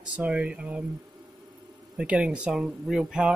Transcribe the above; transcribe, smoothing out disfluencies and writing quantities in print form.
So we're getting some real power.